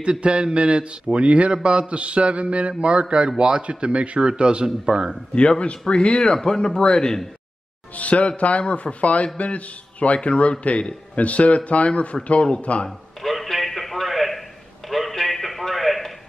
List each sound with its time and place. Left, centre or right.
0.0 s a man's voice: right
3.6 s a man's voice: right
5.6 s speech: left
7.9 s a man's voice: left
13.2 s a sound: centre